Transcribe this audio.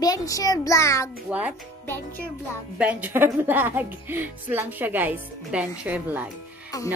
Venture Vlog. What? Venture Vlog. Venture Vlog. Slang siya, guys. Venture Vlog.